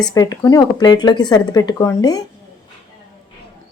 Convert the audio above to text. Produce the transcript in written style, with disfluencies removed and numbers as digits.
పెట్టుకుని ఒక ప్లేట్లోకి సర్ది పెట్టుకోండి.